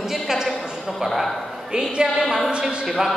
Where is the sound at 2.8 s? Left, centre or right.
Centre.